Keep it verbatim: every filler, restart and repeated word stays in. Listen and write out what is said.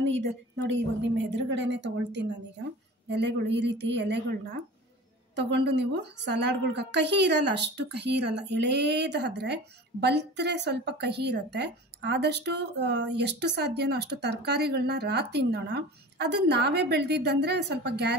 ಇದು ನೋಡಿ, ಇವಾಗ ನಿಮ್ಮ ಎದುರುಗಡೆನೇ ತೊಗೊಳ್ತೀನಿ ನಾನೀಗ ಎಲೆಗಳು. ಈ ರೀತಿ ಎಲೆಗಳನ್ನ ತೊಗೊಂಡು ನೀವು ಸಲಾಡ್ಗಳ್ಗೆ, ಕಹಿ ಇರಲ್ಲ, ಅಷ್ಟು ಕಹಿ ಇರಲ್ಲ. ಎಳೇದಾದರೆ ಬಲ್ತ್ರೆ ಸ್ವಲ್ಪ ಕಹಿ ಇರುತ್ತೆ. ಆದಷ್ಟು ಎಷ್ಟು ಸಾಧ್ಯನೋ ಅಷ್ಟು ತರಕಾರಿಗಳನ್ನ ರಾ ತಿನ್ನೋಣ. ಅದು ನಾವೇ ಬೆಳೆದಿದ್ದಂದರೆ ಸ್ವಲ್ಪ ಗ್ಯಾರಂಟಿ.